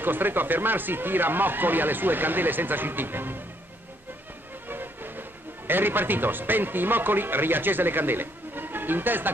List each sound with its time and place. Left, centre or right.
0.0 s speech: right
4.6 s train: right
5.7 s speech: right